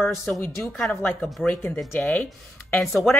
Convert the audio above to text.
So we do kind of like a break in the day. And so what I